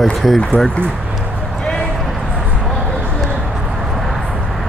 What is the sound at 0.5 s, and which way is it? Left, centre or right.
Speech, right.